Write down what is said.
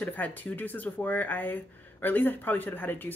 Should have had two juices before or at least I probably should have had a juice.